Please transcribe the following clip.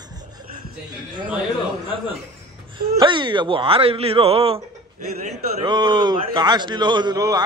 High, ಅವು ಆರ ಇರ್ಲಿ ಇರೋ. ಕಾಸ್ಟ್ಲಿ ಅದು.